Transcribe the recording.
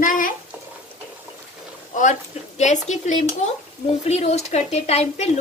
है और गैस की फ्लेम को मूंगफली रोस्ट करते टाइम पे।